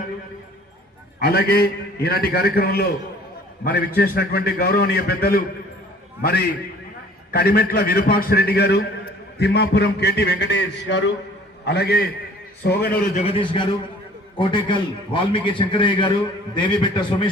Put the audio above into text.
అలాగే ఈనాటి కార్యక్రమంలో మరి విచ్చేసినటువంటి గౌరవనీయ పెద్దలు మరి కడిమెట్ల విరూపాక్షరెడ్డి గారు, తిమ్మాపురం కేటి వెంకటేష్ గారు, అలాగే సోగనూరు జగదీష్ గారు, కోటేకల్ వాల్మీకి శంకరయ్య గారు, దేవిబెట్ట సోమేశ్వర.